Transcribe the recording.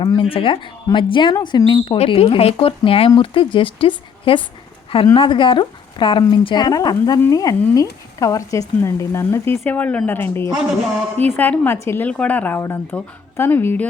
ప్రారంభించగా మధ్యాహ్నం స్విమ్మింగ్ పోటీలు హైకోర్టు న్యాయమూర్తి జస్టిస్ ఎస్ హర్నాథ్ గారు ప్రారంభించారు. అందరినీ అన్నీ కవర్ చేస్తుందండి. నన్ను తీసేవాళ్ళు ఉండరండి ఎప్పుడు. ఈసారి మా చెల్లెలు కూడా రావడంతో తను వీడియో.